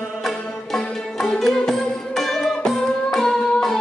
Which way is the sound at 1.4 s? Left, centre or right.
Centre.